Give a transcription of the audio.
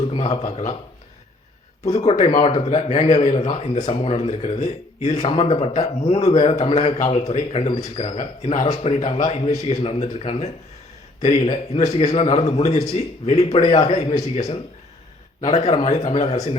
சுருக்கமாக பார்க்கலாம். புதுக்கோட்டை மாவட்டத்தில் வேங்கைவயலில் தான் இந்த சம்பவம் நடந்திருக்கிறது. இதில் சம்பந்தப்பட்ட 3 பேரை தமிழக காவல்துறை கண்டுபிடிச்சிருக்கிறாங்க. இன்னும் அரெஸ்ட் பண்ணிட்டாங்களா, இன்வெஸ்டிகேஷன் நடந்துட்டு இருக்கான்னு தெரியல. இன்வெஸ்டிகேஷன்லாம் நடந்து முடிஞ்சிருச்சு. வெளிப்படையாக இன்வெஸ்டிகேஷன் நடக்கிற மாதிரி தமிழக அரசு.